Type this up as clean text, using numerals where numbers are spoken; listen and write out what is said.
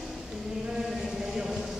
De 1991.